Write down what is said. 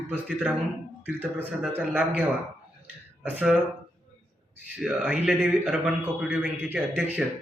उपस्थित राहून तीर्थप्रसादाचा लाभ घ्यावा असं अहिल्यादेवी अर्बन कोऑपरेटिव्ह बँकेचे अध्यक्ष.